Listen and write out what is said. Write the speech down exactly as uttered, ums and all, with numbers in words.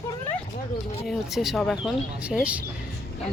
এই হচ্ছে সব এখন শেষ।